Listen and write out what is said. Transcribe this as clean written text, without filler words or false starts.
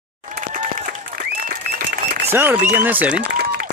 So to begin this inning,